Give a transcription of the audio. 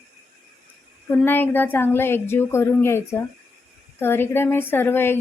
पुन्हा एकदा चांगलं एकजीव करून घ्यायचं. तर इकडे मी सर्व एक